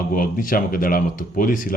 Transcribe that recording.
ಹಾಗೂ ಅಗ್ನಿಶಾಮಕ ದಳ ಮತ್ತು ಪೊಲೀಸ್.